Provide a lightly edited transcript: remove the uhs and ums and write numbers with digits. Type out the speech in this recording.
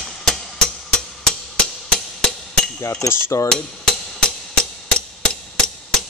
Got this started.